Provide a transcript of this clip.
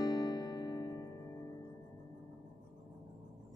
(no speech)